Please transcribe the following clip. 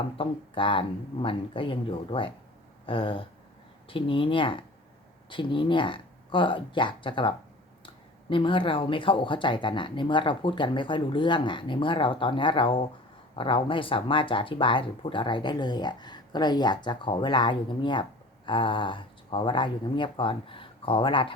ต้องการมันก็ยังอยู่ด้วย เออ ทีนี้เนี่ย ก็อยากจะแบบ ในเมื่อเราไม่เข้าอกเข้าใจกันอะในเมื่อเราพูดกันไม่ค่อยรู้เรื่องอะในเมื่อเราตอนนี้เราไม่สามารถจะอธิบายหรือพูดอะไรได้เลยอะก็เลยอยากจะขอเวลาอยู่เงียบๆขอเวลาอยู่เงียบๆก่อน ขอเวลา